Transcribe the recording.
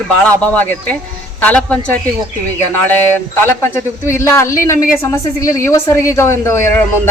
ಭಾಳ ಅಭಾವ ಆಗೈತೆ. ತಾಲೂಕ್ ಪಂಚಾಯತಿಗೆ ಹೋಗ್ತೀವಿ ಈಗ, ನಾಳೆ ತಾಲೂಕ್ ಪಂಚಾಯತಿಗೆ ಹೋಗ್ತೀವಿ. ಇಲ್ಲ ಅಲ್ಲಿ ನಮಗೆ ಸಮಸ್ಯೆ ಸಿಗ್ಲಿಲ್ಲ, ಯುವ ಸರ್ಗೆ ಈಗ ಒಂದು.